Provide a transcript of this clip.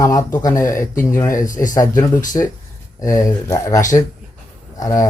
আমার দোকানে তিনজন, এই চারজন ঢুকছে, রাশেদ আর।